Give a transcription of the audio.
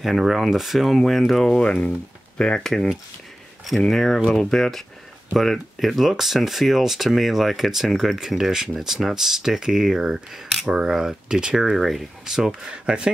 And around the film window and back in there a little bit. But it looks and feels to me like it's in good condition. It's not sticky or deteriorating. So I think